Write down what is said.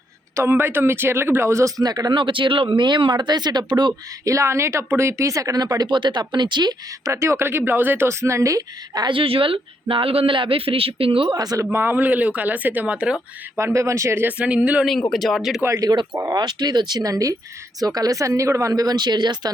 99 చీరలకి blouse వస్తుంది. ఎక్కడన్నా ఒక చీరలో మేము మడతేసేటప్పుడు, ఇలా అనేటప్పుడు ఈ పీస్ ఎక్కడైనా పడిపోతే తప్పనిచ్చి ప్రతి ఒక్కరికి బ్లౌజ్ అయితే వస్తుందండి. As usual 450 free shipping. అసలు మామూలుగా లేవు కలర్స్ అయితే మాత్రం. One by one share చేస్తున్నాను. ఇందులోనే ఇంకొక జార్జెట్ క్వాలిటీ కూడా కాస్ట్లీది వచ్చిందండి. సో కలర్స్ అన్నీ కూడా one by one share చేస్తాను.